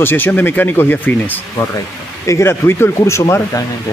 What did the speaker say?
Asociación de Mecánicos y Afines. Correcto. ¿Es gratuito el curso, Mar? Totalmente.